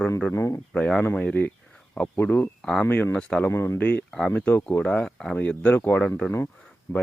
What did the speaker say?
కోడండ్రును ప్రయాణమైరి. అప్పుడు ఆమెయున్న స్థలము నుండి ఆమెతో కూడా ఆమె ఇద్దరు కోడండ్రును.